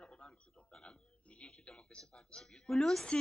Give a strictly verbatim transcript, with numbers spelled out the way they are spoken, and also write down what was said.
Olağanüstü toplanan Milliyetçi Demokrasi Partisi Büyük Hulusi.